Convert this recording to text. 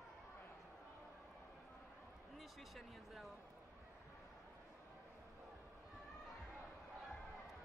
Niš više nije zdravo.